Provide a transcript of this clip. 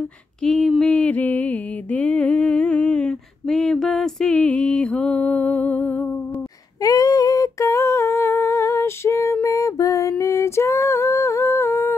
कि मेरे दिल में बसी हो। ए काश मैं बन जाऊं।